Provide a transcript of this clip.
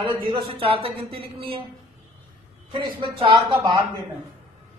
पहले 0 से 4 तक गिनती लिखनी है, फिर इसमें 4 का भाग देना है।